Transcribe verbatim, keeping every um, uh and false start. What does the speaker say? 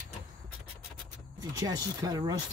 The chassis is kind of rusty.